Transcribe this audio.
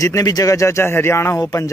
जितने भी जगह, चाहे हरियाणा हो, पंजाब।